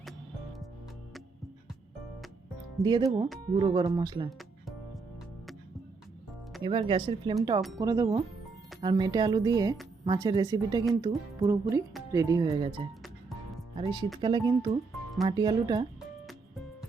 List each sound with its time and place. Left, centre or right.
2.8 s speech: centre
4.3 s music: centre
6.6 s speech: centre